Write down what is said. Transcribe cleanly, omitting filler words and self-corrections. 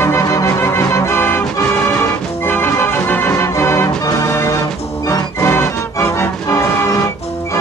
(no speech)